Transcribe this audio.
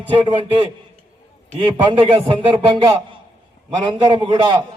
ఇచ్చేటువంటి ఈ పండుగ సందర్భంగా మనందరం కూడా.